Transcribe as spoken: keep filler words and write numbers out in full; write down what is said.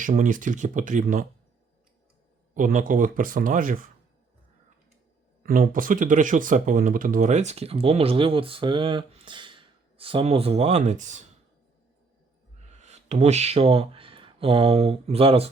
Що мені стільки потрібно однакових персонажів. Ну, по суті, до речі, це повинно бути дворецький, або, можливо, це самозванець. Тому що о, зараз.